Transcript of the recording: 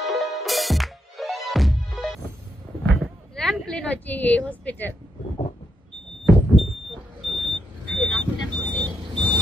இதுதான் கிளிநொச்சி ஹாஸ்பிட்டல்.